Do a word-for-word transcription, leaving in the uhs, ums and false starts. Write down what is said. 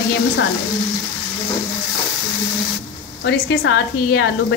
ये मसाले, और इसके साथ ही ये आलू।